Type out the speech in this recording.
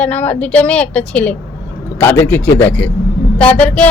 আমার দুটো মেয়ে একটা ছেলে। তো তাদেরকে কে দেখে? তাদেরকে।